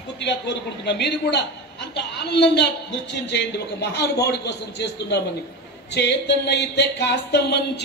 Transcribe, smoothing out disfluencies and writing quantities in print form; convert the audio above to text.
పూర్తిగా కోరుకుంటున్నా. మీరు కూడా అంత ఆనందంగా నృత్యం చేయండి, ఒక మహానుభావుడి కోసం చేస్తున్నామని. చేతనైతే కాస్త మంచి.